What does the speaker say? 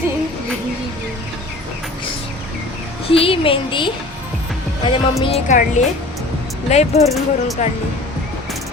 ही मेहंदी माझ्या मम्मीने काढली, लय भरून भरून काढली.